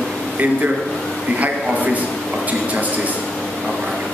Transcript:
Enter the High Office of Chief Justice of Ireland.